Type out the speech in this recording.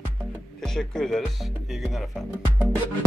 Teşekkür ederiz. İyi günler efendim.